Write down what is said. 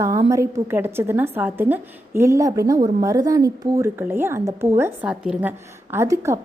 தாமரை பூ கிடச்சதுன்னா சாத்துங்க, இல்லை அப்படின்னா ஒரு மருதாணி பூ இருக்கு இல்லையா, அந்த பூவை சாத்திருங்க. அதுக்கப்புறம்.